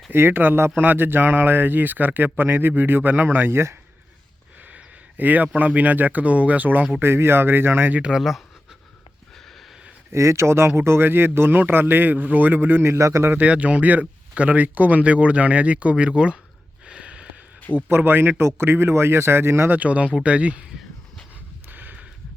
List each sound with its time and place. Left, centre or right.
0.1 s speech: right
4.7 s a sound: right
5.5 s speech: right
7.0 s speech: right
7.9 s speech: centre
10.1 s speech: right
13.0 s a man's voice: right
13.4 s speech: right
16.8 s a sound: centre
17.8 s speech: right
19.7 s speech: right
21.7 s a sound: right